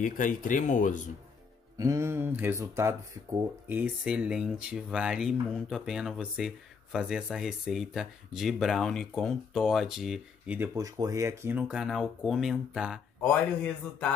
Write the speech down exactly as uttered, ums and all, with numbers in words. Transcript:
Fica aí cremoso. Hum, resultado ficou excelente, vale muito a pena você fazer essa receita de brownie com Toddy e depois correr aqui no canal comentar. Olha o resultado.